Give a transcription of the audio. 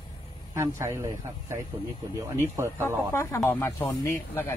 ห้ามใช้เลยครับ ใช้ตัวนี้ตัวเดียว อันนี้เปิดตลอด พอมาชนนี่แล้วก็